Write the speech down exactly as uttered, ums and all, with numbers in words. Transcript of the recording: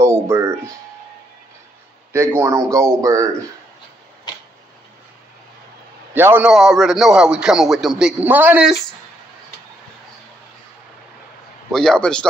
Goldberg. They're going on Goldberg. Y'all know I already know how we coming with them big monies. Well, y'all better start.